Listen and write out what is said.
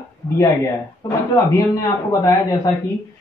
दिया गया है। तो बच्चों अभी हमने आपको बताया जैसा कि